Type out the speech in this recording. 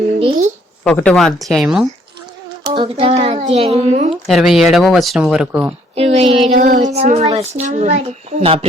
నుండి 1వ అధ్యాయము 1వ అధ్యాయము 27వ వచనం వరకు. 27వ వచనం వరకు. నా.